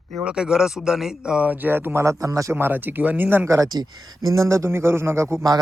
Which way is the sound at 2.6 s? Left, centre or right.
Right.